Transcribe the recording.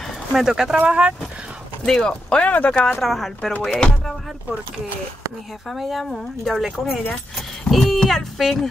Me toca trabajar. Digo, hoy no me tocaba trabajar, pero voy a ir a trabajar porque mi jefa me llamó, yo hablé con ella y al fin.